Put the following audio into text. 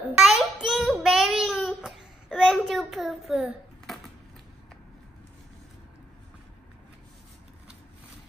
I think baby went to poo poo.